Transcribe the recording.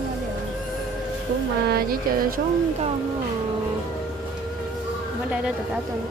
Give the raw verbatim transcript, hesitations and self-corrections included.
Cũng mà chỉ chơi xuống con mà đây đây tất cả tuần.